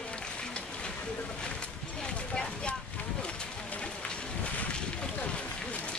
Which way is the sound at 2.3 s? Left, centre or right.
Centre.